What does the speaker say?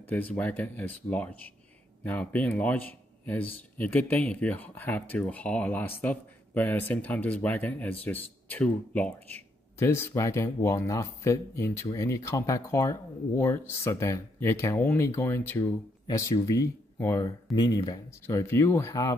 This wagon is large. Now, being large is a good thing if you have to haul a lot of stuff, but at the same time, this wagon is just too large. This wagon will not fit into any compact car or sedan. It can only go into SUV or minivans. So if you have